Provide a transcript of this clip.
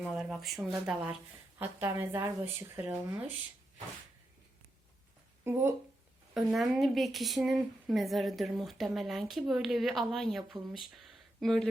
Bak şunda da var. Hatta mezar başı kırılmış. Bu önemli bir kişinin mezarıdır muhtemelen ki böyle bir alan yapılmış. Böyle.